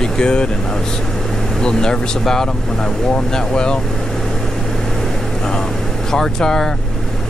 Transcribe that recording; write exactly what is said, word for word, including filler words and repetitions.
Good, and I was a little nervous about them when I wore them that well. Um, car tire.